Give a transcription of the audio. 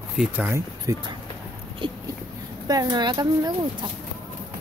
Sí está, ¿eh? Sí está. Pero no es lo que a mí me gusta.